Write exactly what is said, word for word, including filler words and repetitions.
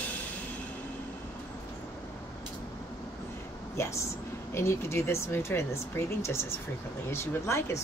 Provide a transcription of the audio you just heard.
Yes. And you can do this mudra and this breathing just as frequently as you would like, as